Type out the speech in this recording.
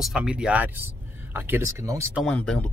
Familiares, aqueles que não estão andando.